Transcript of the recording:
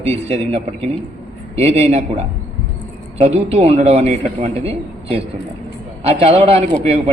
తీసి చదివినప్పటికీ ఏదైనా కూడా చదువుతూ ఉండడం అనేటటువంటిది చేస్తున్నారు. ఆ చదవడానికి ఉపయోగపడే.